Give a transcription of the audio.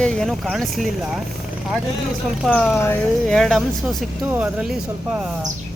ಏನೂ ಕಾಣಿಸ್ಲಿಲ್ಲ. ಹಾಗಾಗಿ ಸ್ವಲ್ಪ ಎರಡು ಹಂಸು ಸಿಕ್ತು. ಅದರಲ್ಲಿ ಸ್ವಲ್ಪ.